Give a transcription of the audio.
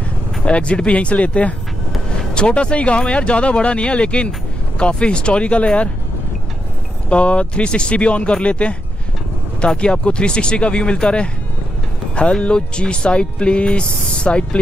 Exit भी यहीं से लेते हैं। छोटा सा ही गांव है यार, ज़्यादा बड़ा नहीं है, लेकिन काफ़ी हिस्टोरिकल है यार। 360 भी ऑन कर लेते हैं ताकि आपको 360 का व्यू मिलता रहे। Hello ji, side please, side please.